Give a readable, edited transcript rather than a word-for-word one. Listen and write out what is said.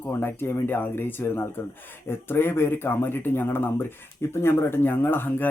Contact ചെയ്യാൻ വേണ്ടി ആഗ്രഹിച്ച് വരുന്ന ആൾക്കാരുണ്ട്. എത്രയോ പേര് കമൻറ്റിട്ട് ഞങ്ങളുടെ നമ്പർ, ഇപ്പം ഞാൻ പറയട്ടെ, ഞങ്ങൾ അഹങ്കാരം.